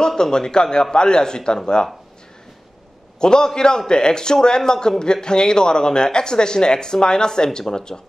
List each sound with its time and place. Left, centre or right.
0.1 s a man's voice: left
3.2 s a man's voice: left